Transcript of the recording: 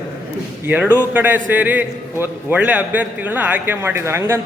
ಎರಡೂ ಕಡೆ ಸೇರಿ ಒಳ್ಳೆ ಅಭ್ಯರ್ಥಿಗಳನ್ನ ಆಯ್ಕೆ ಮಾಡಿದ್ದಾರೆ. ಹಂಗಂತ.